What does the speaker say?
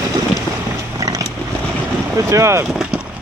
Good job.